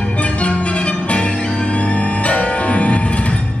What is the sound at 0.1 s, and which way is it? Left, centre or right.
Music, left.